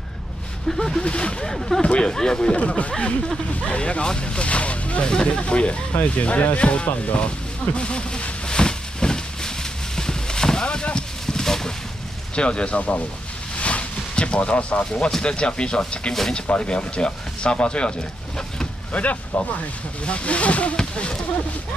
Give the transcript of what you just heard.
几个？你要几个？几个？太简单收账的哦。最后一个300无？这盘头3斤，我一个正比赛，一斤卖恁100，你袂晓食？300最后一个。来这。包。